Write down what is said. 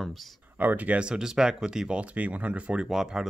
Alright, you guys, so just back with the Voltme 140 watt power.